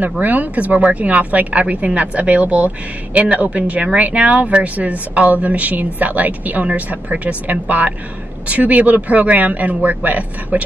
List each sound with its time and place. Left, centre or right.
0.2 s a woman's voice: right